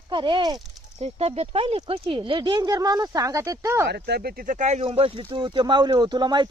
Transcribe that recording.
का रे, तुझी तब्येत पाहिली कशी? लय डेंजर माणूस सांगा ते तर. अरे, तब्येतीचं काय घेऊन बसली तू? ते माऊली हो, तुला माहिती.